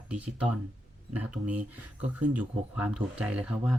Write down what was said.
ดิจิตอลนะครับ ตรงนี้ก็ขึ้นอยู่กับความถูกใจเลยครับว่า